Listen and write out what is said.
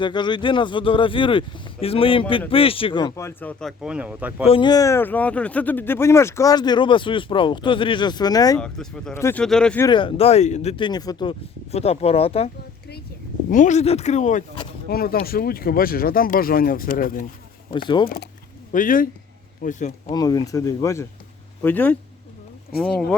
Я кажу, йди нас фотографіруй із моїм підписчиком. Пальця отак, поняв, отак пальця. Конечно, Анатолій, це тобі, ти розумієш, кожен робить свою справу. Хтось ріже свиней, Так, хтось фотографує. Хтось фотографує, дай дитині фотоапарата. Открытие. Можете відкривати. Воно там шелудько, бачиш, а там бажання всередині. Ось оп. Пойдеть? Ось, о, воно він сидить, бачиш? Пойдеть? О,